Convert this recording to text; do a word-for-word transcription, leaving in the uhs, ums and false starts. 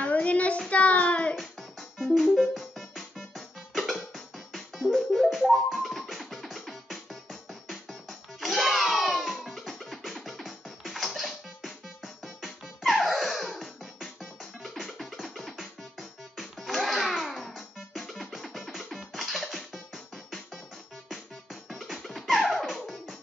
We're gonna start.